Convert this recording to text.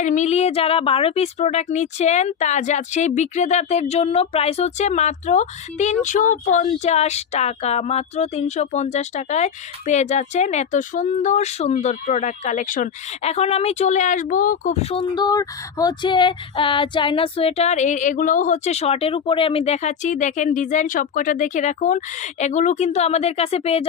মিলিয়ে যারা 12 piece product নিচ্ছেন, সেই বিক্রেতাদের জন্য প্রাইস হচ্ছে মাত্র 350 টাকা। মাত্র 350 টাকায় পেয়ে যাচ্ছেন এত সুন্দর সুন্দর প্রোডাক্ট কালেকশন। এখন আমি চলে আসব খুব সুন্দর হচ্ছে চায়না সোয়েটার। এগুলোও হচ্ছে শর্টের উপরে আমি দেখাচ্ছি। দেখেন ডিজাইন সব কটা দেখে রাখুন। এগুলো কিন্তু আমাদের কাছে পেয়ে।